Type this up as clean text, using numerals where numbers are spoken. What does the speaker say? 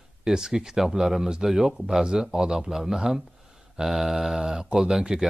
Eski kitoblarimizda yo'q ba'zi odoblarni ham qo'ldan kelgan.